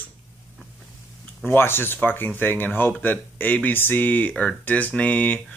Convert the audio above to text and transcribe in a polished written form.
Watch this fucking thing and hope that ABC or Disney.